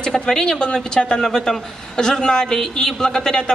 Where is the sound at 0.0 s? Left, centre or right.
Centre.